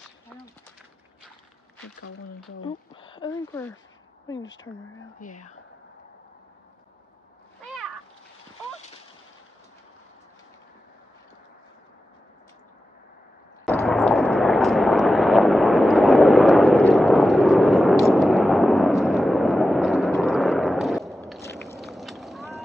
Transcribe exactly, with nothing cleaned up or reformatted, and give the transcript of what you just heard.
I don't think I want to go. Oh, I think we're, we can just turn around. Yeah. Yeah. Oh.